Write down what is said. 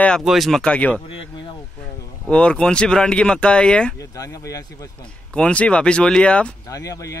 है आपको इस मक्का की? एक महीना ऊपर। और कौन सी ब्रांड की मक्का है ये? ये धानिया 8255। कौन सी, वापिस बोलिए आप। धानिया।